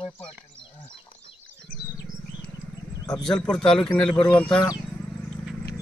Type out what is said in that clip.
ಅಫ್ಜಲ್ಪುರ್ ತಾಲೂಕಿನಲ್ಲಿ ಬರುವಂಥ.